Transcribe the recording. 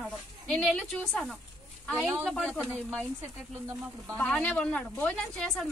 నేను వెళ్ళి చూసాను. ఆ ఇంట్లో పడుకున్నాడు. మైండ్ సెట్ ఎట్లుందమ్మా అప్పుడు? బాగానే ఉన్నాడు, భోజనం చేశాడు.